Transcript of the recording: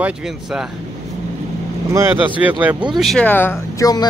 Винца. Но это светлое будущее, а темное.